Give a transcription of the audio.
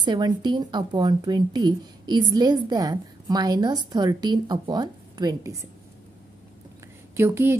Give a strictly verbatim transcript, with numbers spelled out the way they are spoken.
Seventeen upon twenty is less than minus thirteen upon twenty से, क्योंकि।